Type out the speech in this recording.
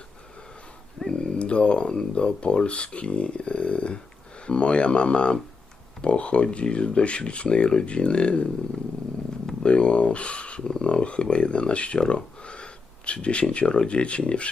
Do Polski. Moja mama pochodzi z dość licznej rodziny. Było no, chyba 11 czy 10 dzieci. Nie.